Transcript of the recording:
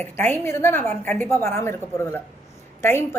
Time இருந்தால் நான் கண்டிப்பாக வராமல் இருக்க போகிறதில்ல. டைம்.